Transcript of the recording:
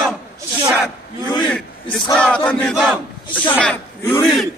الشعب يريد إسقاط النظام. الشعب يريد.